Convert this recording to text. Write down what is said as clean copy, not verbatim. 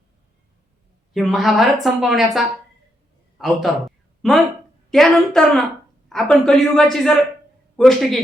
हे महाभारत संपवण्याचा अवतार होता. मग त्यानंतर ना आपण कलियुगाची जर गोष्ट केली.